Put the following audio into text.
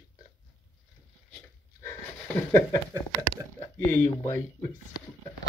Я ее боюсь.